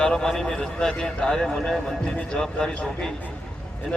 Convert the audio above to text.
કારોબારીની રચના થઈ ત્યારે મને મંત્રીની જવાબદારી સોંપી. એને.